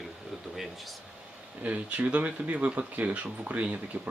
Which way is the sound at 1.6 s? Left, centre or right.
Right.